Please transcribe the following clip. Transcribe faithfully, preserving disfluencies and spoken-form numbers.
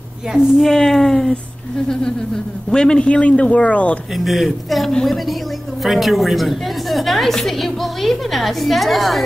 Yes. Yes. Women healing the world. Indeed. Them women healing the world. Thank you, women. It's nice that you believe in us. He That is does.